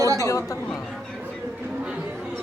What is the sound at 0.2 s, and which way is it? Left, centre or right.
Speech, left.